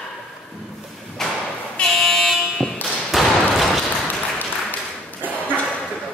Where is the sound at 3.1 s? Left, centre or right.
Centre.